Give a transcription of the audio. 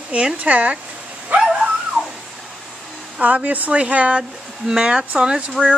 Intact. Obviously had mats on his rear.